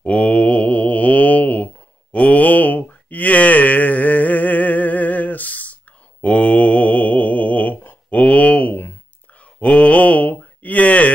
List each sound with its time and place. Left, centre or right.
0.0 s mantra: left
8.2 s a sound: left
9.6 s mantra: left